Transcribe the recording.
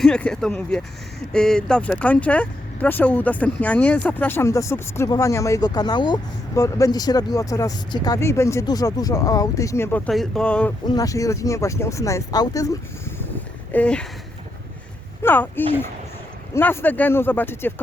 Jak ja to mówię. Dobrze, kończę. Proszę o udostępnianie. Zapraszam do subskrybowania mojego kanału, bo będzie się robiło coraz ciekawiej. Będzie dużo, dużo o autyzmie, bo u naszej rodzinie właśnie u syna jest autyzm. No i nazwę genu zobaczycie w